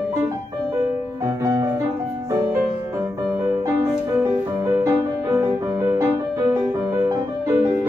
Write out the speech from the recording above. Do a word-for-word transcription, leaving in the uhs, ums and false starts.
(no speech)